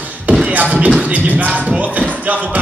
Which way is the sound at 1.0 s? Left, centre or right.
Right.